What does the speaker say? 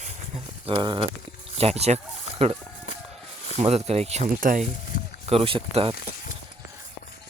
तर ज्याच्याकडं मदत करायची क्षमता आहे, करू शकतात.